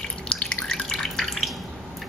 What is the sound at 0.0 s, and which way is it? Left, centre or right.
Drip, centre.